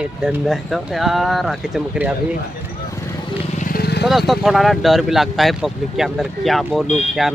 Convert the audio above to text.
डंडा है तो यार आंखें चमक रही अभी। तो दोस्तों थोड़ा ना डर भी लगता है पब्लिक के अंदर, क्या बोलूँ क्या।